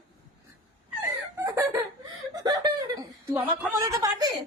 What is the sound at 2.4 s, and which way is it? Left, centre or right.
Chuckle, centre.